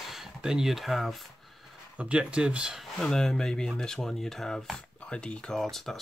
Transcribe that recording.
Then you'd have objectives, and then maybe in this one you'd have ID cards, that